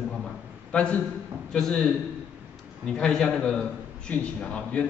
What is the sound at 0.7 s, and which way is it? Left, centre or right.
A man's voice, centre.